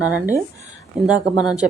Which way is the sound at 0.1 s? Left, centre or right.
Centre.